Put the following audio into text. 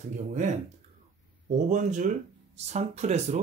같은 경우엔 5번 줄 3프렛으로.